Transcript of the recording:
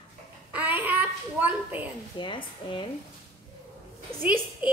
I have one pen. Yes, and? This.